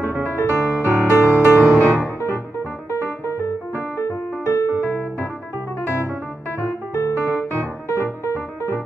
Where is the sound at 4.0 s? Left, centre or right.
Left.